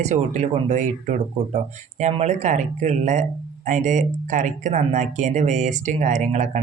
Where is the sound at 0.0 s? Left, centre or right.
Right.